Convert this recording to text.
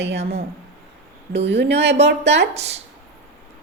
അറിയാമോ? Do you know about that?